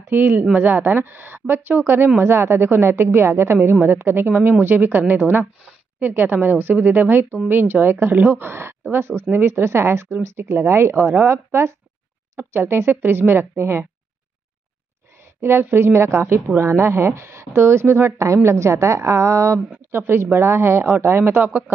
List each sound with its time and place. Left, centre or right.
0.1 s a woman's voice: right
15.4 s speech: right
18.1 s a woman's voice: right
19.9 s speech: right